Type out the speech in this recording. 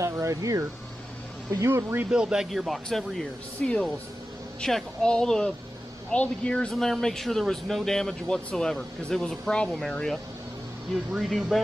That right here. But you would rebuild that gearbox every year. Seals, check all the gears in there, make sure there was no damage whatsoever, because it was a problem area. You would redo.